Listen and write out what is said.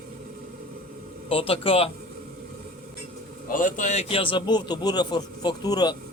Отака. Але так як я забув, то буде фактура.